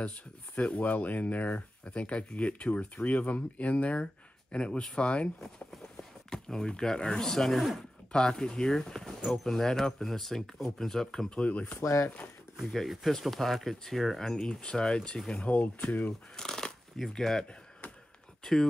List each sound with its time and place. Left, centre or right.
0.0 s speech: left
6.3 s a sound: centre
7.2 s speech: centre
11.2 s speech: left
11.8 s speech: left
12.6 s speech: centre
15.3 s speech: left
16.1 s speech: centre